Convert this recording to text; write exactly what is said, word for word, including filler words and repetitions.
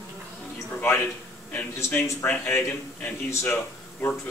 And he provided, and his name's Brent Hagen, and he's uh, worked with.